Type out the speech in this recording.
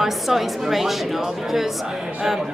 Are so inspirational because